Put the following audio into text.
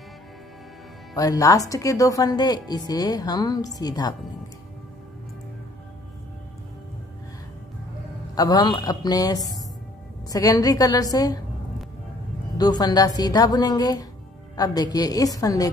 और लास्ट के दो फंदे इसे हम सीधा बुनेंगे। अब हम अपने सेकेंडरी कलर से दो फंदा सीधा बुनेंगे। अब देखिए इस फंदे।